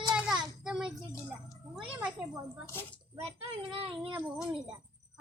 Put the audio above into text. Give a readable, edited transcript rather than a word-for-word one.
അസ്തമിച്ചിട്ടില്ല. സൂര്യൻ പക്ഷേ പോയി, പക്ഷെ വെട്ടം ഇങ്ങനെ ഇങ്ങനെ പോകുന്നില്ല.